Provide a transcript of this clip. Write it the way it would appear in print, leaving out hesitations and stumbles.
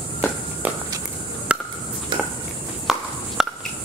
(no speech)